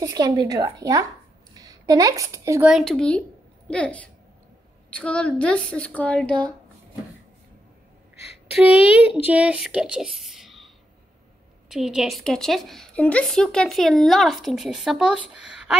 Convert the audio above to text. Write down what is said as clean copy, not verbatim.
This can be drawn, yeah. The next is going to be this. This is called the Three.js Sketches. Three.js Sketches. In this you can see a lot of things. Suppose I